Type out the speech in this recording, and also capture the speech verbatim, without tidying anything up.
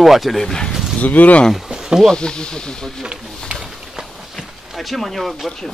Забираем. У вас если что-то поделать. А чем они вообще?